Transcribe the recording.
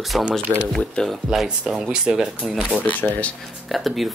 So much better with the lights though. We still gotta clean up all the trash. Got the beautiful.